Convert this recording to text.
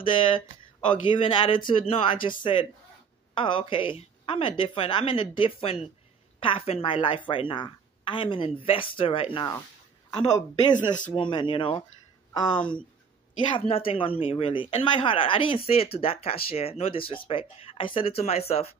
There or giving attitude. No, I just said, oh, okay. I'm in a different path in my life right now. I am an investor right now. I'm a businesswoman, you know. You have nothing on me, really. In my heart, I didn't say it to that cashier. No disrespect. I said it to myself.